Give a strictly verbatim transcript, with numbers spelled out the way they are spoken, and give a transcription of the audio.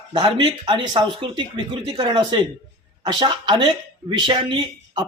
धार्मिक आणि सांस्कृतिक विकृतीकरण असेल, अशा अनेक विषयांनी.